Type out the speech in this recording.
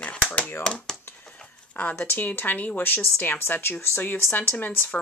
That for you. The Teeny Tiny Wishes stamp set. So you have sentiments for